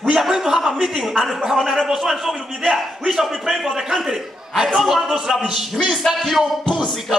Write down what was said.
We are going to have a meeting and Honorable so and so will be there. We shall be praying for the country. I don't want those rubbish. Mimi sitaki hiyo upuzi.